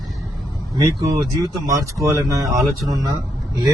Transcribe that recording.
మీకు జీవితం మార్చుకోవాలన్న ఆలోచన ఉన్నా.